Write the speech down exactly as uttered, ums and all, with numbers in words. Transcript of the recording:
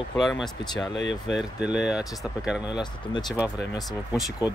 O culoare mai specială e verdele acesta pe care noi îl așteptăm de ceva vreme. O să vă pun și codul.